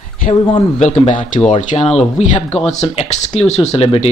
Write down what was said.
Hey everyone, welcome back to our channel. We have got some exclusive celebrity